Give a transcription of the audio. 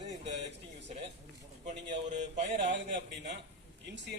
இந்த எக்ஸ்டிங்யூசர். இப்போ நீங்க ஒரு ஃபயர் ஆகுது அப்படின்னா இனிஷியல்.